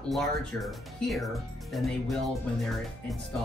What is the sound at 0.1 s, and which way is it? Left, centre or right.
Speech, centre.